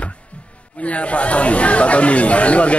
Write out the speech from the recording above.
Punya Pak Tony. Pak Tony, ini warga.